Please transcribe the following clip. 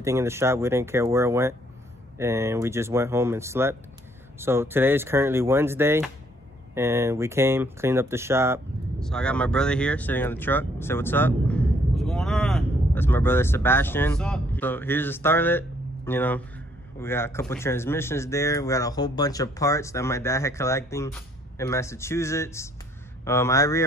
In the shop, we didn't care where it went, and we just went home and slept. So today is currently Wednesday, and we came, cleaned up the shop. So I got my brother here sitting on the truck. Say what's up. What's going on? That's my brother Sebastian. What's up? So here's the Starlet. You know, we got a couple transmissions there. We got a whole bunch of parts that my dad had collecting in Massachusetts. I